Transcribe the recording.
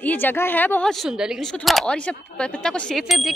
ये जगह है बहुत सुंदर, लेकिन इसको थोड़ा और इस पत्ता को सेफ वेफ।